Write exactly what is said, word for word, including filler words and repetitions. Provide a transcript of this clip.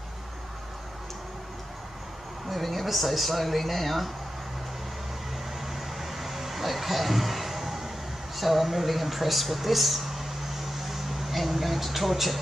Moving ever so slowly now. Okay, so I'm really impressed with this, and I'm going to torch it.